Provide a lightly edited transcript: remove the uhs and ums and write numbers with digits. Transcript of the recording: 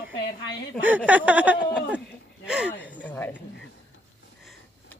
แปลไทยให้ฟังโอ้ย ไม่ไหว